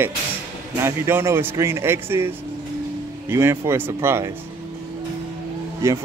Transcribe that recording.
Now, if you don't know what ScreenX is, you in for a surprise. You in for